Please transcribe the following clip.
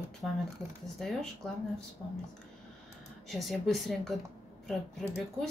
В момент, когда ты сдаешь, главное вспомнить. Сейчас я быстренько пробегусь.